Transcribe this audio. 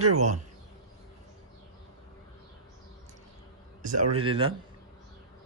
One. Is that already done?